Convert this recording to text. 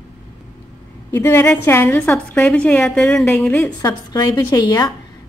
ഇതുവരെ channel subscribe ചെയ്യാത്തവരുണ്ടെങ്കിൽ subscribe ചെയ്യുക.